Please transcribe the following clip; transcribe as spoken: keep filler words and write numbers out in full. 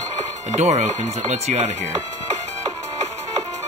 A door opens that lets you out of here.